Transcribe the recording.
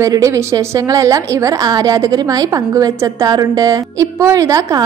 ഇവരുടെ വിശേഷങ്ങളെല്ലാം ഇവർ ആരാധകരുമായി പങ്കുവച്ചെത്താറുണ്ട്. ഇപ്പോഴിതാ.